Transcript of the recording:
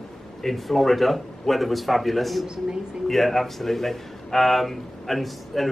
In Florida. Weather was fabulous. It was amazing. Yeah, absolutely. And